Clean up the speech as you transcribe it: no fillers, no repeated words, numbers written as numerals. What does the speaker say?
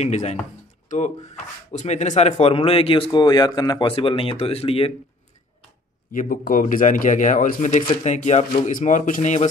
Design. तो उसमें इतने सारे फॉर्मूले हैं कि उसको याद करना पॉसिबल नहीं है, तो इसलिए ये बुक को डिज़ाइन किया गया है। और इसमें देख सकते हैं कि आप लोग, इसमें और कुछ नहीं है, बस।